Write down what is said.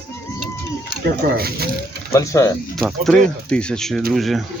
Какая? Большая. Так, 3000, друзі.